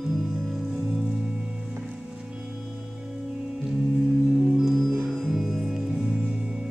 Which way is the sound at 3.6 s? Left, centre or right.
Centre.